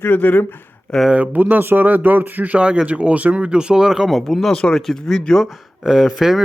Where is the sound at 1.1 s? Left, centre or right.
Right; by 4.5 s centre.